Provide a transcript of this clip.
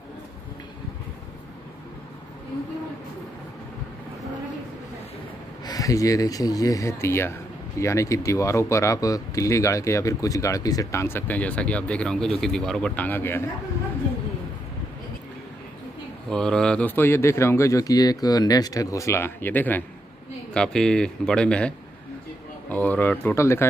ये देखिए, ये है दिया, यानी कि दीवारों पर आप किल्ली गाड़ के या फिर कुछ गाड़ के इसे टांग सकते हैं, जैसा कि आप देख रहे होंगे जो कि दीवारों पर टांगा गया है। और दोस्तों ये देख रहे होंगे जो कि ये एक नेस्ट है, घोंसला, ये देख रहे हैं काफ़ी बड़े में है। और टोटल देखा।